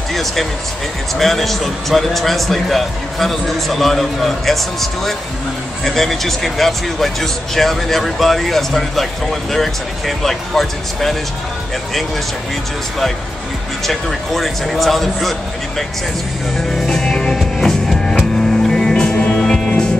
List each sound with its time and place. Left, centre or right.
0.1 s speech: centre
5.9 s speech: centre
13.8 s speech: centre
16.5 s music: centre
19.3 s music: centre